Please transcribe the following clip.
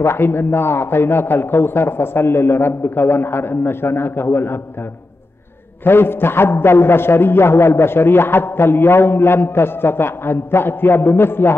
الرحيم إنا أعطيناك الكوثر فصل لربك وانحر إن شانئك هو الأبتر. كيف تحدى البشرية والبشرية حتى اليوم لم تستطع أن تأتي بمثل.